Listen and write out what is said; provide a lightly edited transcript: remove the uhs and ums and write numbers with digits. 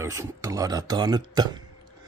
Mutta ladataan nyt.